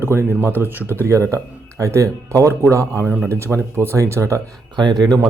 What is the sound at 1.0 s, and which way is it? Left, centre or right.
Speech, right.